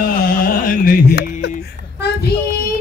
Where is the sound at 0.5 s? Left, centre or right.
Left.